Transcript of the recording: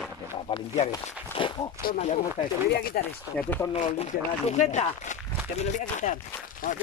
Para limpiar esto. Oh, mira Toma, tú, que cómo está esto, me voy a quitar esto. Mira, que esto no lo limpia nadie. Sujeta, que me lo voy a quitar.